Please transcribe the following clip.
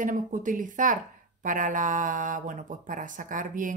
Tenemos que utilizar para sacar bien.